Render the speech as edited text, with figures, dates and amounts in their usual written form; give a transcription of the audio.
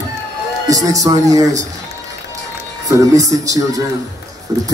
This next one here is for the missing children, for the